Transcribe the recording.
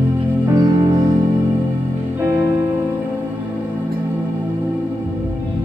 (no speech)